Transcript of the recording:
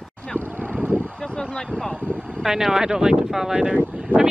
No. She also doesn't like to fall. I know, I don't like to fall either.